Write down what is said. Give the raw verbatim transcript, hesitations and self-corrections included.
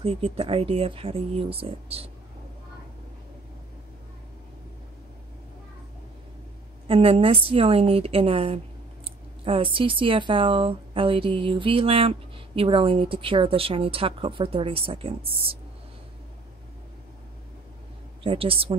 You get the idea of how to use it. And then this you only need in a, a C C F L L E D U V lamp. You would only need to cure the shiny top coat for thirty seconds. But I just want